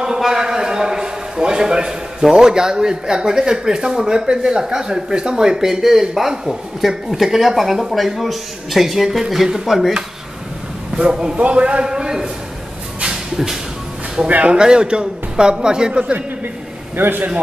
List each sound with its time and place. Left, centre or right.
0.2 s a sound: centre
2.2 s speech: centre
11.0 s a man's voice: right
11.8 s speech: centre
13.1 s a sound: centre
14.2 s speech: right
14.6 s a man's voice: right
16.9 s a man's voice: right